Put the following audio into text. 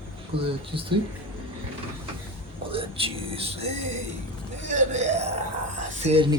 কোথায় যাচ্ছিস তুই? কোথায় যাচ্ছিস? এই।